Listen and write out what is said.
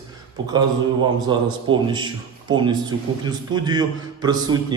Показую вам зараз повністю кухню студію. Присутній.